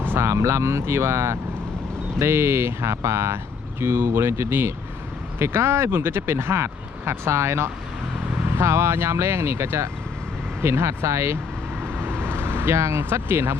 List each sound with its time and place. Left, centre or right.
0.1 s speech: right
12.1 s vehicle: left
12.4 s speech: right